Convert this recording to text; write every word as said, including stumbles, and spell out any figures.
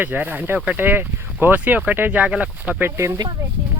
Sir, అంటే ఒకటే కోసి ఒకటే జాగల కుప్ప పెట్టింది. పెట్టింది.